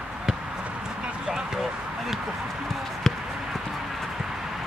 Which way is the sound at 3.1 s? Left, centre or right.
Centre.